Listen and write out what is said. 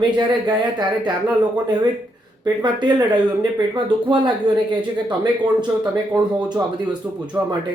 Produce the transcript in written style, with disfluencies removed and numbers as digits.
અમે જ્યારે ગયા ત્યારે ત્યારના લોકોને હવે પેટમાં તેલ લડાયું, એમને પેટમાં દુખવા લાગ્યું અને કહે છે કે તમે કોણ છો, તમે કોણ હોવ છો, આ બધી વસ્તુ પૂછવા માટે.